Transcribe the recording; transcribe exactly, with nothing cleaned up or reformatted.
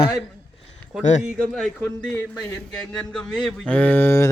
คนดีก็ไอ้คนที่ไม่เห็นแก่เงินก็มีผู้หญิง เออ.